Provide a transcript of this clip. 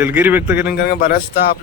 दिलगिरी व्यक्त करेन, कारण का बऱ्याचदा.